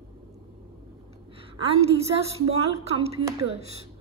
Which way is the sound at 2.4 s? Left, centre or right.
Centre.